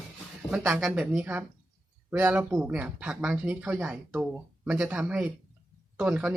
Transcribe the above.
มันต่างกันแบบนี้ครับ เวลาเราปลูกเนี่ยผักบางชนิดเขาใหญ่โต มันจะทำให้ ต้นเขา